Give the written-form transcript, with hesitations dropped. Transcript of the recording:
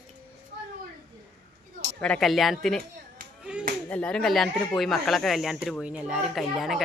ഇവിടെ കല്യാണത്തിന് എല്ലാവരും കല്യാണത്തിന് പോയി, മക്കളൊക്കെ കല്യാണത്തിന് പോയി. ഇനി എല്ലാവരും കല്യാണം.